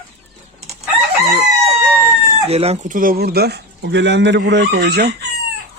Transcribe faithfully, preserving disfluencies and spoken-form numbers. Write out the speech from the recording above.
Şimdi gelen kutu da burada. O gelenleri buraya koyacağım.